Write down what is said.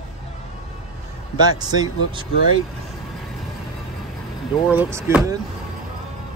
Back seat looks great. Door looks good.